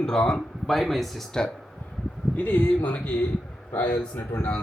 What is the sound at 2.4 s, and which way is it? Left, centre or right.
Speech, left.